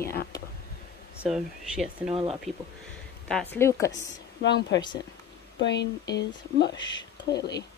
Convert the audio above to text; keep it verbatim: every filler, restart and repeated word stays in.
App. So she gets to know a lot of people. That's Lucas. Wrong person. Brain is mush, clearly.